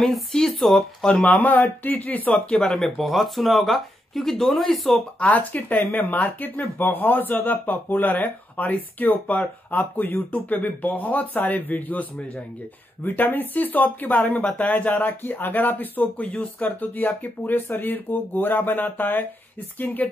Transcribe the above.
Vitamin C soap और मामा अर्थ tea tree soap के बारे में बहुत सुना होगा, क्योंकि दोनों ही सोप आज के टाइम में मार्केट में बहुत ज्यादा पॉपुलर है और इसके ऊपर आपको यूट्यूब पे भी बहुत सारे वीडियोस मिल जाएंगे। Vitamin C soap के बारे में बताया जा रहा है कि अगर आप इस सोप को यूज करते हो तो ये आपके पूरे शरीर को गोरा बनाता है, स्किन के।